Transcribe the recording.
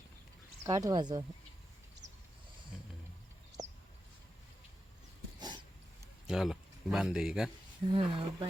કાઢવા જો. હાલો, બાંધી દઈએ કા? હા.